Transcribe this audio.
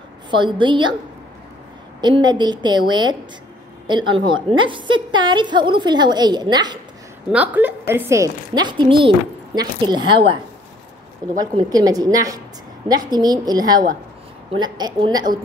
فيضية، إما دلتاوات الأنهار. نفس التعريف هقوله في الهوائية: نحت، نقل، إرسال. نحت مين؟ نحت الهواء. خدوا بالكم من الكلمة دي، نحت مين؟ الهواء.